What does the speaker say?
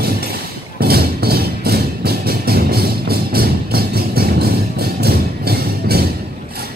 (no speech)